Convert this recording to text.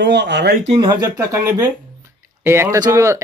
2,500-3 হাজার টাকা নেবে। এই একটা ছবি।